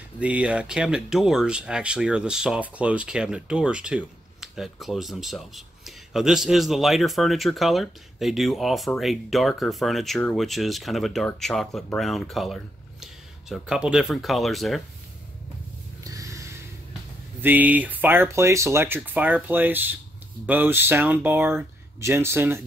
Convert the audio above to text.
The cabinet doors actually are the soft close cabinet doors too that close themselves. Now this is the lighter furniture color. They do offer a darker furniture, which is kind of a dark chocolate brown color. So a couple different colors there. The fireplace, electric fireplace, Bose soundbar, Jensen